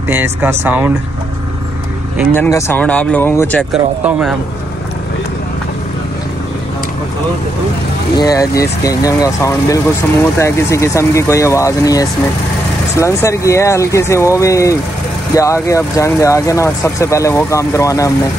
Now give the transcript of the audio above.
हैं इसका sound, engine का साउंड आप लोगों को चेक करवाता हूँ मैं। ये है जी इसके इंजन का साउंड, बिल्कुल स्मूथ है, किसी किस्म की कोई आवाज़ नहीं है इसमें। सलेंसर की है हल्की सी, वो भी जाके अब जंग जाके ना सबसे पहले वो काम करवाना है हमने।